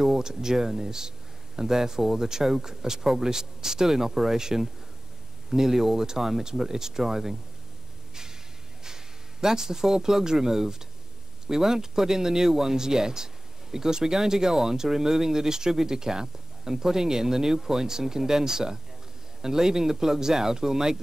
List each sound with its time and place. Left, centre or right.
0.0 s speech: centre
8.1 s a sound: centre
8.8 s speech: centre